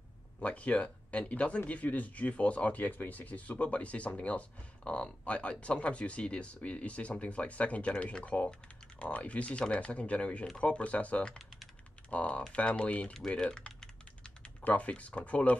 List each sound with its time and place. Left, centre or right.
0.4 s speech: left
11.3 s typing: centre
12.1 s speech: left
13.3 s typing: centre
14.6 s speech: left